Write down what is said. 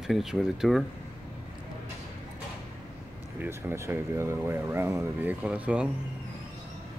Finished with the tour. We're just gonna show you the other way around of the vehicle as well.